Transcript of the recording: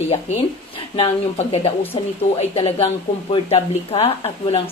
Tiyakin na ang inyong pagdadausan nito ay talagang komportable ka at walang